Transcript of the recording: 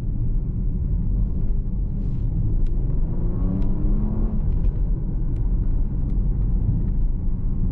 (no speech)